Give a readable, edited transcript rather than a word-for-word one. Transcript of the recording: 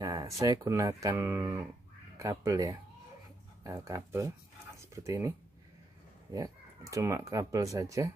Nah, saya gunakan kabel ya, kabel seperti ini ya, cuma kabel saja.